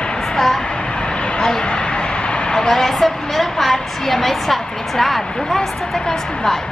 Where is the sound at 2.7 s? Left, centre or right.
Centre.